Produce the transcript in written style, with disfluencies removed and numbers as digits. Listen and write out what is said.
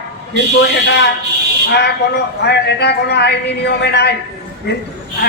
কিন্তু এটা কোনো আইনি নিয়মে নাই। কিন্তু।